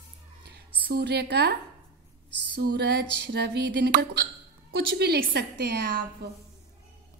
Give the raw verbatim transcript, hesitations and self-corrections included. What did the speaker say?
सूर्य का सूरज, रवि, दिनकर, कुछ भी लिख सकते हैं आप।